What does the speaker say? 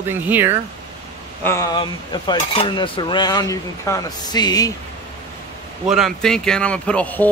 Here. If I turn this around, you can kind of see what I'm thinking. I'm gonna put a hole.